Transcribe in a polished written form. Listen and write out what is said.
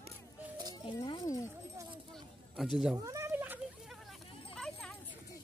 আচ্ছা যাও।